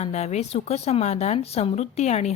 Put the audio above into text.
नांदावे, सुख समाधान समृद्धी आणि.